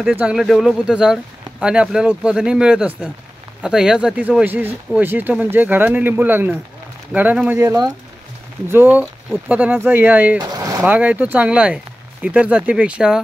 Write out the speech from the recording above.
ते चांगलं डेव्हलप होतं झाड आणि आपल्याला उत्पादनही मिळत असतं. आता ह्या जातीचं वैशिष्ट्य म्हणजे घडाने लिंबू लागणं. घडानं म्हणजे याला जो उत्पादनाचा हे आहे भाग आहे तो चांगला आहे इतर जातीपेक्षा.